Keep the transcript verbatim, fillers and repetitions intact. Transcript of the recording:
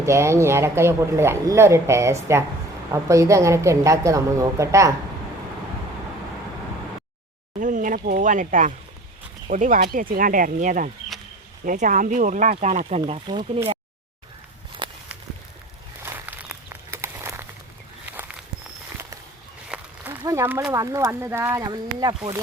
തേങ്ങ ഏലക്കായ കൂട്ടിട്ട് നല്ലൊരു ടേസ്റ്റാണ്. അപ്പോൾ ഇതെങ്ങനെയൊക്കെ ഉണ്ടാക്കുക നമ്മൾ നോക്കട്ടാ. ഞങ്ങളിങ്ങനെ പോവാണ് കേട്ടാ. പൊടി വാട്ടി വെച്ചിങ്ങാണ്ട് ഇറങ്ങിയതാണ്. ഇങ്ങനെ ചാമ്പി ഉരുളാക്കാനൊക്കെ ഉണ്ട്. അപ്പോൾ പിന്നെ അപ്പോൾ നമ്മൾ വന്ന് വന്നതാ നല്ല പൊടി.